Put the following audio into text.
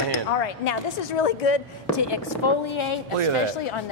All right, now this is really good to exfoliate, especially on